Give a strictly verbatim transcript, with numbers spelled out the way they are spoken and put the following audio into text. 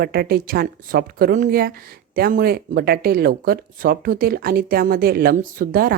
बटाटे छान सॉफ्ट करून घ्या, त्यामुळे बटाटे लवकर सॉफ्ट होतील आणि त्यामध्ये लम्ससुद्धा.